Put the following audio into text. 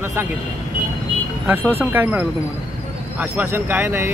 सांगितलं. आश्वासन काय मिळालं तुम्हाला? आश्वासन काय नाही.